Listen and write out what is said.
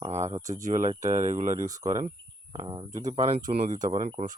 আর হচ্ছে জিওলাইটটা regular use করেন। আর যদি পারেন চুনও দিতে পারেন, কোনো।